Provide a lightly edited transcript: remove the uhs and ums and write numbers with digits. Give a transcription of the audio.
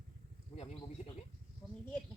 งูเหลี่ยมนี่มันบ่มีพิษดอกนี่ บ่มีพิษ